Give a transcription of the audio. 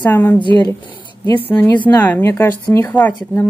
Самом деле. Единственное, не знаю, мне кажется, не хватит на